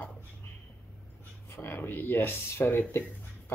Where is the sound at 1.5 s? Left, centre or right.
Left.